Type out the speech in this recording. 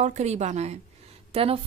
और करीब आना है। Ten of